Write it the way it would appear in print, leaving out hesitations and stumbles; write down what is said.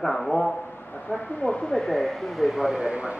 さんを借金も含めて組んでいくわけであります。